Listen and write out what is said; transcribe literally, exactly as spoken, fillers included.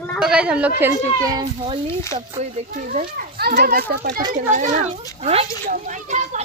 तो गाइस हम लोग खेल चुके हैं होली, सबको देखिए इधर इधर बच्चा पार्टी खेल रहे हैं ना। हाँ?